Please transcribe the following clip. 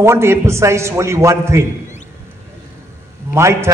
I want to emphasize only one thing. My